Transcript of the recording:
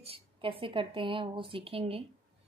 कैसे करते हैं वो सीखेंगे।